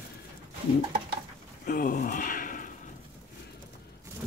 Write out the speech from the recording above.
Oh.